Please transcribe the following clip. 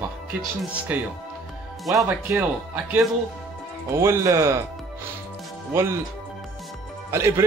Kitchen scale. We have a kettle. A kettle هو الإبريق.